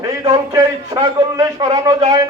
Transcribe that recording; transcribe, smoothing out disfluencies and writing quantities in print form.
এই দলকে ইচ্ছা করলে সরানো যায়।